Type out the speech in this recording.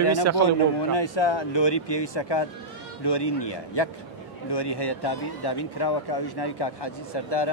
پێویستە خەڵک بۆ نموونە ئیسا لۆری پێویستەکات، لۆری نییە، یەک لۆری هەیە دابین کراوە کە ئەویش ناوی کاک حاجی سەردارە.